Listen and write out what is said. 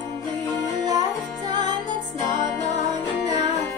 Only a lifetime that's not long enough.